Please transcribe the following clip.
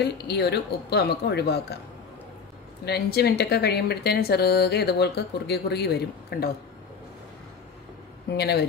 ഈ ഒരു ഉപ്പ് നമുക്ക് ഒഴിവാക്കാം. ഒരു 5 മിനിറ്റൊക്കെ കഴിയുമ്പോഴത്തേനും ചെറുകെ ഇതുപോലൊക്കെ കുറുകി കുറുകി വരും. കണ്ടോ, ഇങ്ങനെ വരും.